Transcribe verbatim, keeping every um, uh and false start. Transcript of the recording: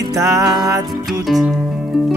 Di tutti.